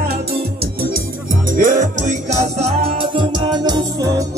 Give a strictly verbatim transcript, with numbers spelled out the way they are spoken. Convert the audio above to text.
Eu fui casado, mas não sou.